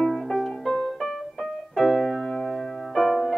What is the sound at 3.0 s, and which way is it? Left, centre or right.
Music, centre.